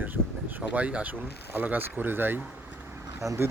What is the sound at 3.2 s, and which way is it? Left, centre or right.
Speech, right.